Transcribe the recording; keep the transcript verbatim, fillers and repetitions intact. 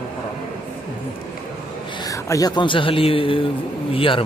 Апарату. А як вам взагалі е, ярмарок?